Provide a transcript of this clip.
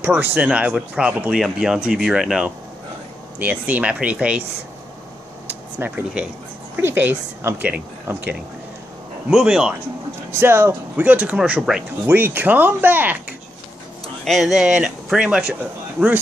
Person I would probably be on TV right now. Do you see my pretty face? It's my pretty face. Pretty face. I'm kidding. I'm kidding. Moving on. So, we go to commercial break. We come back. And then pretty much